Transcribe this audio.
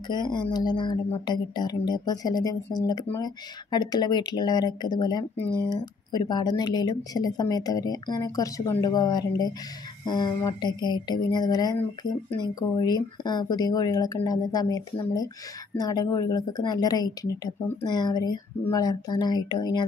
നല്ല നാടൻ മുട്ട കിട്ടാറുണ്ട്. അപ്പോൾ ചില ദിവസങ്ങളിലൊക്കെ നമ്മൾ അടുത്തുള്ള വീട്ടിലുള്ളവരൊക്കെ ഇതുപോലെ ഒരുപാടൊന്നും ഇല്ലെങ്കിലും ചില സമയത്ത് അവർ അങ്ങനെ കുറച്ച് കൊണ്ടുപോകാറുണ്ട് മുട്ടയൊക്കെ ആയിട്ട്. പിന്നെ അതുപോലെ നമുക്ക് കോഴിയും പുതിയ കോഴികളൊക്കെ ഉണ്ടാകുന്ന സമയത്ത് നമ്മൾ നാടൻ കോഴികൾക്കൊക്കെ നല്ല റേറ്റ് ഉണ്ട് കേട്ടോ. അപ്പം അവർ വളർത്താനായിട്ടോ ഇനി.